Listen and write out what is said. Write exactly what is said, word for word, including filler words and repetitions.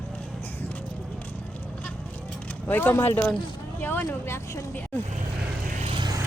O, ikaw mahal doon. Yawan, mag-reaction di.